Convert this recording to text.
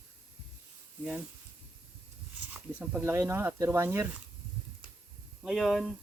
Yan. Bilis ang paglaki, no? After 1 year. Ngayon,